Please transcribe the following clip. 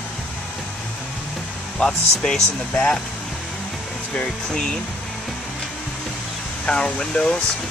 Lots of space in the back. It's very clean. Power windows.